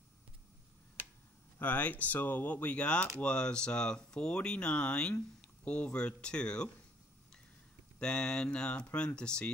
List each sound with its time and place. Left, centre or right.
1.6 s speech: centre
8.0 s speech: centre